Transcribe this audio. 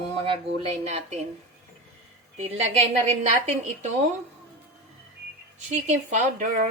Mga gulay natin. Ilagay na rin natin itong chicken powder.